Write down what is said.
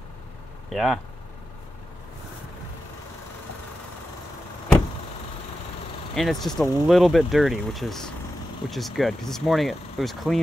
Yeah. And it's just a little bit dirty, which is good, because this morning it was clean.